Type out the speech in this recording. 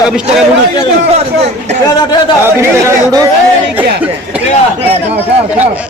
20 টাকা নুডলস, 20 টাকা নুডলস।